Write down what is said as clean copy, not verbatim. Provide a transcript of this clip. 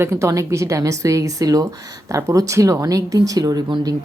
কিন্তু অনেক বেশি ড্যামেজ হয়ে গেছিলো, তারপরও ছিল, অনেক দিন ছিল রিবন্ডিং।